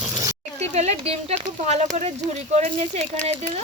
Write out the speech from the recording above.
দেখতে পেলে ডিমটা খুব ভালো করে ঝুরি করে নিয়েছি। এখানে দিয়ে।